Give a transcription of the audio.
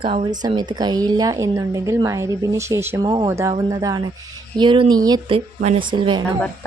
ആ ഒരു സമയത്ത് കഴിയില്ല എന്നുണ്ടെങ്കിൽ മഗ്‌രിബിന് ശേഷമോ ഓതാവുന്നതാണ്. ഈ ഒരു നിയ്യത്ത് മനസ്സിൽ വേണം.